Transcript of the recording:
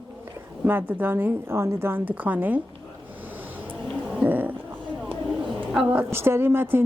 Me didanî anî dan dikanê. Müşterî me tên.